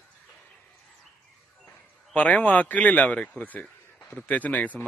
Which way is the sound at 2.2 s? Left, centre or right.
Centre.